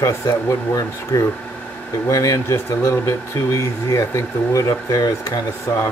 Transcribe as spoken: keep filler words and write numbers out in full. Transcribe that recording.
Trust that woodworm screw. It went in just a little bit too easy. I think the wood up there is kind of soft.